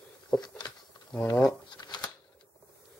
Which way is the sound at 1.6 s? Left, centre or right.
Left.